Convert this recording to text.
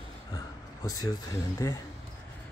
벗으셔도 되는데.